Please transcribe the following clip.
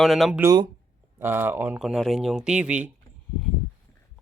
Na ng blue. On ko na rin yung TV.